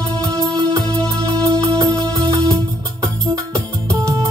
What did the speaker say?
(no speech)